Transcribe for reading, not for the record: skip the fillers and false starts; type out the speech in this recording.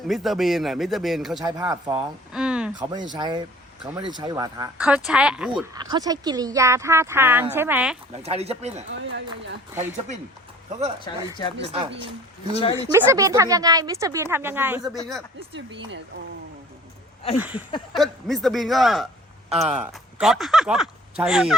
มิสเตอร์บีนน่ะมิสเตอร์บีนเขาใช้ภาพฟ้อง อืม เขาไม่ได้ใช้วาทะ เขาใช้ พูด เขาใช้กิริยาท่าทางใช่ไหม อย่างชาลีแชปปินอ่ะ Oh yeah. ชาลีแชปปินเขาก็ Charlie Chaplin. อ่ะคือ มิสเตอร์บีนทำยังไง มิสเตอร์บีนทำยังไง มิสเตอร์บีนก็ Mr. Bean is oh. ก็มิสเตอร์บีนก็ก๊อปชาลี